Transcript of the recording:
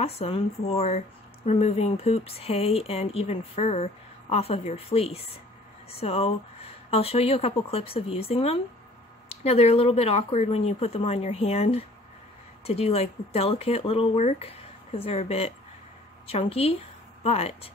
Awesome for removing poops, hay, and even fur off of your fleece. So I'll show you a couple clips of using them. Now they're a little bit awkward when you put them on your hand to do like delicate little work because they're a bit chunky, but